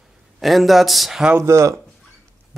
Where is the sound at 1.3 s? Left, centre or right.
Right.